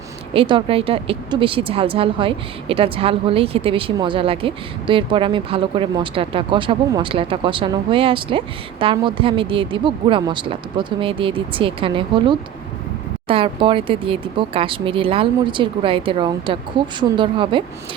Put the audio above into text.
এই তরকারিটা একটু বেশি ঝাল ঝাল হয়, এটা ঝাল হলেই খেতে বেশি মজা লাগে। তো এরপর আমি ভালো করে মশলাটা কষাবো। মশলাটা কষানো হয়ে আসলে তার মধ্যে আমি দিয়ে দিব গুঁড়া মশলা। তো প্রথমে দিয়ে দিচ্ছি এখানে হলুদ, তারপরেতে দিয়ে দিব কাশ্মীরি লাল মরিচের গুঁড়া, এতে রঙটা খুব সুন্দর হবে।